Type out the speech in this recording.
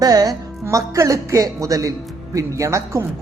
மக்களுக்கே முதலில், பின் எனக்கும்.